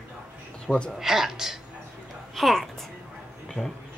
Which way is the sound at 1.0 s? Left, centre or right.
Centre.